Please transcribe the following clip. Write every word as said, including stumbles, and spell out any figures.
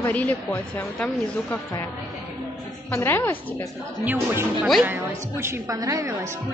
Варили кофе, вот там внизу кафе. Понравилось тебе тут? Мне очень понравилось, очень понравилось.